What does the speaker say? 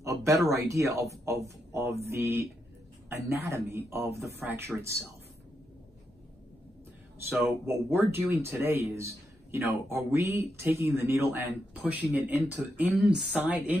A better idea of the anatomy of the fracture itself. So what we're doing today is, are we taking the needle and pushing it into inside?